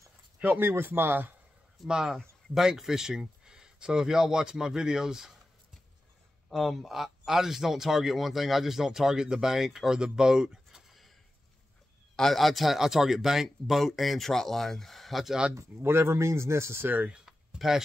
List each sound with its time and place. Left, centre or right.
0.6 s speech: right
1.9 s speech: centre
6.5 s speech: centre
12.2 s speech: centre
15.5 s speech: right
17.6 s speech: centre